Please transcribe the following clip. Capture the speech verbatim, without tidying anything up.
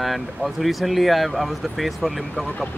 And also recently I, I was the face for Limca for a couple.